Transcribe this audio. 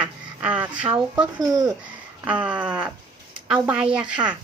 เขาก็คือ เอาใบอะค่ะ